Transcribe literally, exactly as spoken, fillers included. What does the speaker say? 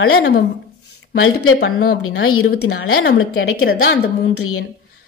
நம்ம மல்டிப்ளை பண்ணோம் அப்படின்னா இருபத்தி நாலு நம்மளுக்கு கிடைக்கிறது அந்த மூன்று எண்.